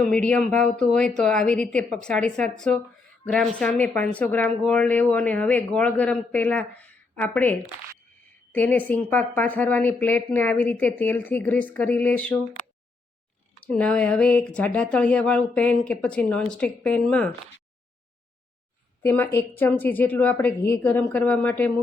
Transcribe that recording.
Medium ભાવતું હોય તો આવી રીતે 750 ગ્રામ સામે 500 ગ્રામ ગોળ લેવો. અને હવે ગોળ ગરમ પહેલાં આપણે તેને સિંગપાક પાથરવાની પ્લેટને આવી રીતે તેલથી ગ્રીસ કરી લેશું. અને હવે એક જાડા તળિયાવાળું પેન કે પછી નોનસ્ટિક પેનમાં તેમાં એક ચમચી જેટલું આપણે ઘી ગરમ કરવા માટે.